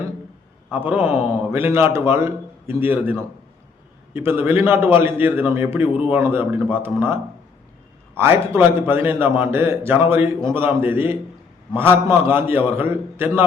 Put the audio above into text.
அப்புறம் வெளிநாட்டு வாழ் இந்தியர் தினம். இப்போ இந்த வெளிநாட்டு வாழ் இந்தியர் தினம் எப்படி உருவானது அப்படின்னு பார்த்தோம்னா, 1915ஆம் ஆண்டு ஜனவரி 9ஆம் தேதி மகாத்மா காந்தி அவர்கள் தென்